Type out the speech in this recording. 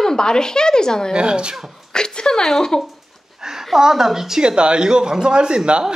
말을 해야 되잖아요. 해야죠. 그렇잖아요. 아, 나 미치겠다. 이거 방송할 수 있나?